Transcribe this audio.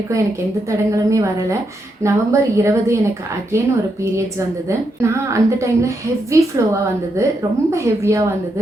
எனக்கு எந்த தடங்களுமே வரலை. நவம்பர் 20 எனக்கு அகெயின் ஒரு பீரியட்ஸ் வந்தது. நான் அந்த டைமில் ஹெவி ஃப்ளோவாக வந்தது, ரொம்ப ஹெவியாக வந்தது.